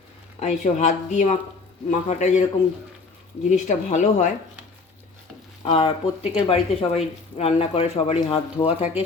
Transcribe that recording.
আর এইসব হাত দিয়ে মাখাটা যেরকম জিনিসটা ভালো হয়, আর প্রত্যেকের বাড়িতে সবাই রান্না করে, সবারই হাত ধোয়া থাকে।